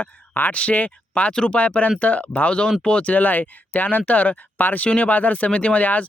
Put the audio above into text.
805 रुपयापर्यंत भाव जाऊन पोहोचलेला आहे. त्यानंतर पारशिवनी बाजार समितीमध्ये आज.